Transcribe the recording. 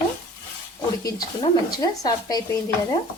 ఉడికించుకున్న మంచిగా సాఫ్ట్ అయిపోయింది కదా.